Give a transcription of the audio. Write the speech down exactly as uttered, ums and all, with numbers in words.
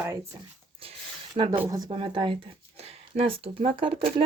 Надовго запам'ятаєте. Наступна карта для